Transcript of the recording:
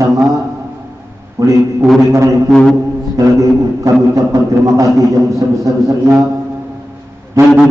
Sama oleh karena itu sekali lagi kami ucapkan terima kasih yang besar-besarnya dan.